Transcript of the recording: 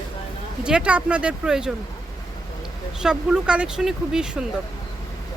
যেটা আপনাদের প্রয়োজন। সবগুলো কালেকশনই খুবই সুন্দর।